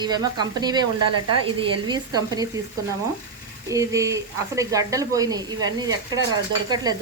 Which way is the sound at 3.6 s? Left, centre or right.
Centre.